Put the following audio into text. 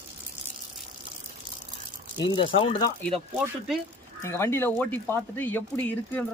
இந்த சவுண்டு தான். இதை போட்டுட்டு நீங்கள் வண்டியில் ஓட்டி பார்த்துட்டு எப்படி இருக்குன்ற.